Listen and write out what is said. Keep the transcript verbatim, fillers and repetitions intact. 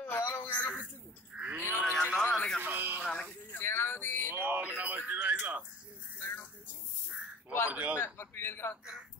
ఓం నమః శివాయ.